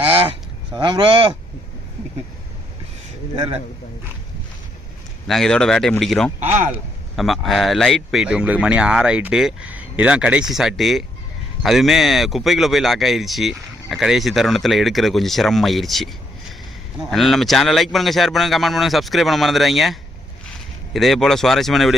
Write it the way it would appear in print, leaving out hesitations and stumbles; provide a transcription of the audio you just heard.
சதான் bro. நாங்கள் இதோட வேட்டையை முடிக்கிறோம். ஆமாம், லைட் போயிட்டு உங்களுக்கு மணி 6 ஆயிட்டு. இதான் கடைசி சாட்டு. அதுவுமே குப்பைக்குள்ளே போய் லாக் ஆயிடுச்சு. கடைசி தருணத்தில் எடுக்கிறது கொஞ்சம் சிரமமாயிருச்சு. அதனால் நம்ம சேனலை லைக் பண்ணுங்கள், ஷேர் பண்ணுங்கள், கமெண்ட் பண்ணுங்கள், சப்ஸ்கிரைப் பண்ண மறந்துடாதீங்க. இதே போல் சுவாரஸ்யமான வீடியோ.